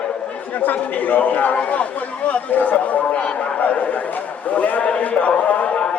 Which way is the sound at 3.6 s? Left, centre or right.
Left.